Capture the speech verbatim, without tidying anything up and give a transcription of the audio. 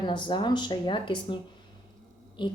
Замша, якісні. І